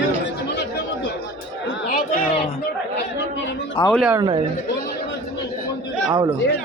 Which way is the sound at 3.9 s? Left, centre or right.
Centre.